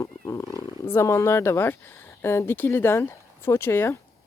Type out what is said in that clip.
Zamanlar da var. Dikili'den Foça'ya.